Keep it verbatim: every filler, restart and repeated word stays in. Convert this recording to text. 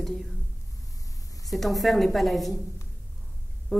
Dire. Cet enfer n'est pas la vie.